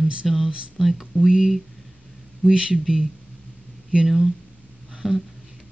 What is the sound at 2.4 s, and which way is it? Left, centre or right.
Speech, right.